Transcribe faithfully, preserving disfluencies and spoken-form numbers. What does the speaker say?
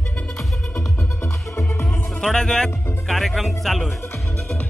थोड्याच वेळात कार्यक्रम चालू होईल.